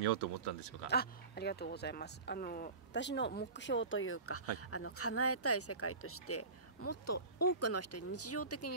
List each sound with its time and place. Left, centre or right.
0.8 s speech: left